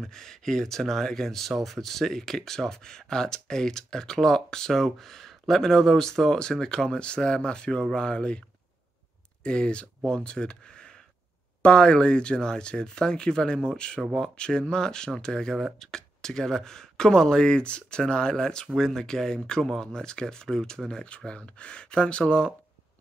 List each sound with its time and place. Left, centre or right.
0.0 s speech: centre
9.4 s speech: left
21.3 s speech: left